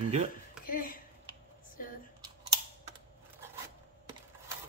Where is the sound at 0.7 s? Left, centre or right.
Left.